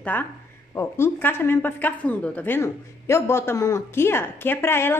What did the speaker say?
Tá? Ó, encaixa mesmo pra ficar fundo, ó, tá vendo? Eu boto a mão aqui, ó, que é pra ela